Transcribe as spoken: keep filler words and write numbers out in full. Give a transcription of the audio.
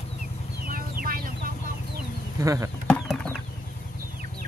មកបាយឡើងប៉ោងប៉ោងពោះ។